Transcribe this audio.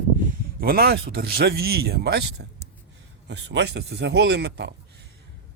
І вона ось тут ржавіє, бачите? Ось, бачите, це голий метал.